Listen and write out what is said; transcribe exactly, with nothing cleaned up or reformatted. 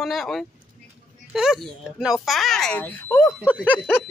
On that one? Yeah. No, five. Five.